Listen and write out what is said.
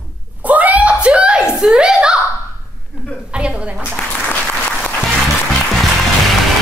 これを注意するの。ありがとうございました。